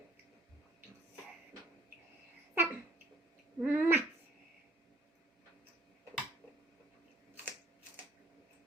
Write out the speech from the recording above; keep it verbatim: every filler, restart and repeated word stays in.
แซ่บ มา